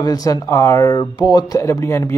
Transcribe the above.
Wilson are both WNBA.